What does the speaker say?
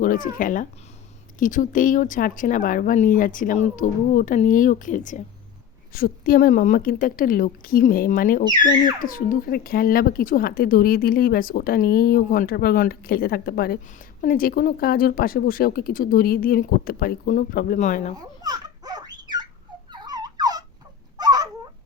করেছে খেলা, কিছুতেই ও ছাড়ছে না, বারবার নিয়ে যাচ্ছিলাম তবুও ওটা নিয়েই ও খেলছে। সত্যি আমার মাম্মা কিন্তু একটা লক্ষ্মী মেয়ে, মানে ওকে আমি একটা শুধু একটা খেলনা বা কিছু হাতে ধরিয়ে দিলেই ব্যাস ওটা নিয়েই ও ঘন্টার পর ঘন্টা খেলতে থাকতে পারে। মানে যে কোনো কাজ ওর পাশে বসে ওকে কিছু ধরিয়ে দিয়ে আমি করতে পারি, কোনো প্রবলেম হয় না।